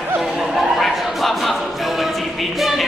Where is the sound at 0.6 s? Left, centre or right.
Centre.